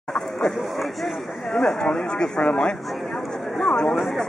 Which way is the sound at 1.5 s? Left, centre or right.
Centre.